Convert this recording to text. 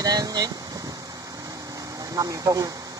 Đây nhỉ? Nam miền Trung.